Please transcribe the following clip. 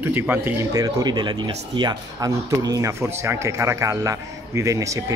Tutti quanti gli imperatori della dinastia Antonina, forse anche Caracalla, vi venne seppellito.